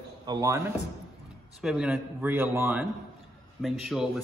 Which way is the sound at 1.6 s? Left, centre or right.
Centre.